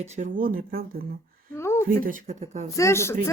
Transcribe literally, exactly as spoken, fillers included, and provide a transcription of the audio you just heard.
Червоний, правда? Ну, Ну, квіточка така. дуже Це ж- приємна.